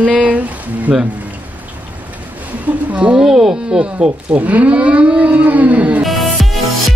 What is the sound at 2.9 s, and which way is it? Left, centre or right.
Speech, right.